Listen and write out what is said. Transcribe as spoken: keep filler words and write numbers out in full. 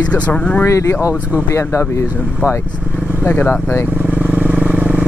He's got some really old school B M Ws and bikes. Look at that thing.